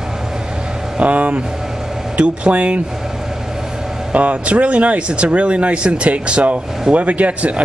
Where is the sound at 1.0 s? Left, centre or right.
Right.